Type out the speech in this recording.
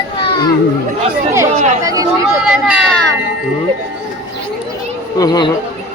হুম হুম হুম।